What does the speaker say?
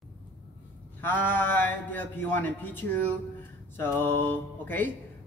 Hi, dear P1 and P2. So, okay.